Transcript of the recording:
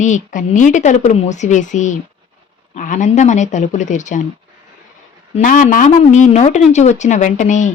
నీ కన్నీటి తలుపులు మూసివేసి ఆనందం అనే తలుపులు తెరిచాను. నా నామం నీ నోటి నుంచి వచ్చిన వెంటనే.